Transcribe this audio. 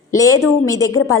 లేదు మీ దగ్గర.